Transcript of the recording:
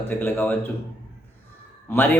పత్రికలు కావచ్చు, మరి.